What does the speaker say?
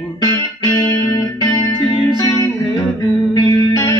Tears in heaven.